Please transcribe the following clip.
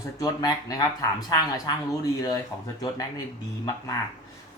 สจวตแม็กนะครับ ถามช่างอะช่างรู้ดีเลยของสจวตแม็กนี่ดีมากๆ